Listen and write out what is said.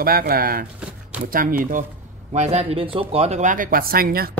Các bác là 100.000 thôi. Ngoài ra thì bên shop có cho các bác cái quạt xanh nhá.